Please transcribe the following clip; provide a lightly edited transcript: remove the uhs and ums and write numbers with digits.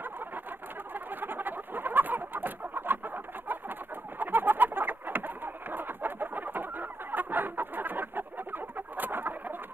(no speech)